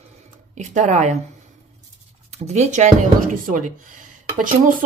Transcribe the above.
И вторая. 2 чайные ложки соли. Почему